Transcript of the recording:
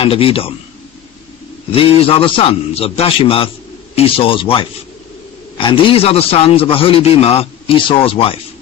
Of Edom. These are the sons of Bashemath, Esau's wife. And these are the sons of Aholibamah, Esau's wife.